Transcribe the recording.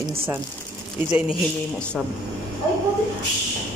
Insan. Ija ini hinimo sab.